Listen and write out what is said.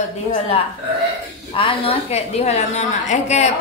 Dijo la... Ah, no, es que dijo la Norma, es que...